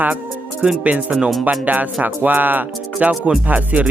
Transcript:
กษ์ขึ้นเป็นสนมบรรดาศักดิ์ว่าเจ้าคุณพระสิริ